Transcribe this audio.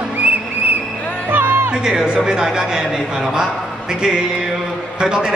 Thank you，送俾大家嘅你快樂嗎？Thank you，去多啲。